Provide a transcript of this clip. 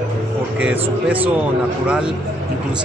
Porque su peso natural, inclusive.